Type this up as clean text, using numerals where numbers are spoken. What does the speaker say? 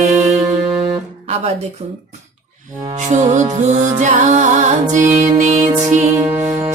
আবার দেখুন, শুধু যা জেনেছি।